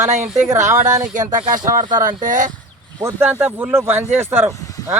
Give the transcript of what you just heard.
మన ఇంటికి రావడానికి ఎంత కష్టపడతారంటే పొద్దంతా ఫుల్ పని చేస్తారు.